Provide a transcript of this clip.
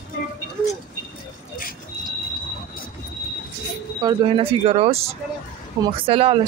برضو هنا في جراج ومغسلة.